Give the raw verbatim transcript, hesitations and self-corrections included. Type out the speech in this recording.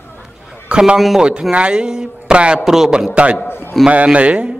ក្នុងមួយថ្ងៃប្រែប្រួលបន្តិចមែនទេ?